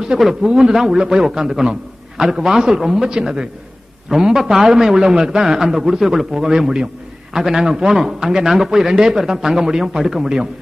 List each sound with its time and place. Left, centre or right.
0.2 s a man's voice: centre